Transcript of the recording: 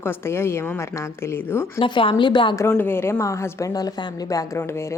వస్తాయో ఏమో మరి నాకు తెలియదు. నా ఫ్యామిలీ బ్యాక్గ్రౌండ్ వేరే, మా హస్బెండ్ వాళ్ళ ఫ్యామిలీ బ్యాక్గ్రౌండ్ వేరే.